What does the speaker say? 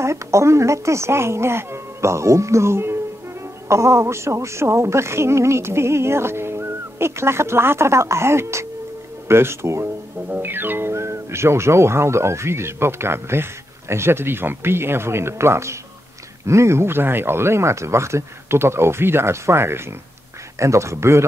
Om met de zijne. Waarom nou? Oh, zo, begin nu niet weer. Ik leg het later wel uit. Best hoor. Zo haalde Ovides badkuip weg en zette die van Pie ervoor in de plaats. Nu hoefde hij alleen maar te wachten totdat Ovide uit varen ging. En dat gebeurde.